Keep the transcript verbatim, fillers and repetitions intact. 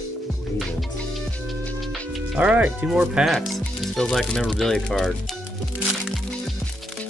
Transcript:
Reasons. All right, two more packs. This feels like a memorabilia card.